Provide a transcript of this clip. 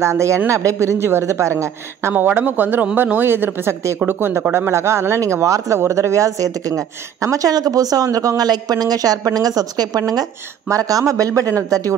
அந்த எண்ணெய் அப்படியே பிரிஞ்சு வருது பாருங்கள். நம்ம உடம்புக்கு வந்து ரொம்ப நோய் எதிர்ப்பு சக்தியை கொடுக்கும் இந்த குடமிளகாய். அதனால் நீங்கள் வாரத்தில் ஒரு தடவையாவது சேர்த்துக்குங்க. நம்ம சேனலுக்கு புதுசாக வந்திருக்கோங்க, லைக் பண்ணுங்கள், ஷேர் பண்ணுங்கள், சப்ஸ்கிரைப் பண்ணுங்கள். மறக்காமல் பெல் பட்டனை தட்டி.